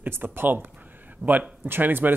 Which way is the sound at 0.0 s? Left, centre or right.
Right.